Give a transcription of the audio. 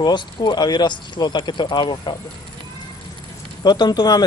Chvostku a vyrastlo takéto avokádo. Potom tu máme